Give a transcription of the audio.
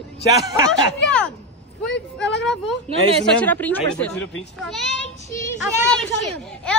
Tchau. Oxe, viado. Foi, ela gravou. Não, é só tirar print, parceiro. Tira print. Gente, eu